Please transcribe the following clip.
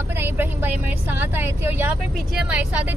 पर इब्राहिम भाई हमारे साथ आए थे और यहाँ पर पीछे हमारे साथ है।